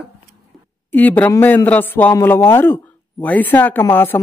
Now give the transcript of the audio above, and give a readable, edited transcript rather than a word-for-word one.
ఈ బ్రహ్మేంద్ర స్వాముల వారు వైశాఖ మాసం.